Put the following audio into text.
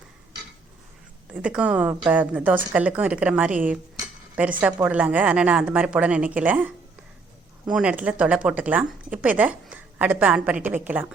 இதுக்கும் இப்போ தோசைக்கல்லுக்கும் இருக்கிற மாதிரி பெருசாக போடலாங்க. ஆனால் நான் அந்த மாதிரி போட நினைக்கல. 3 இடத்துல தொலை போட்டுக்கலாம். இப்போ இதை அடுப்பை ஆன் பண்ணிவிட்டு வைக்கலாம்.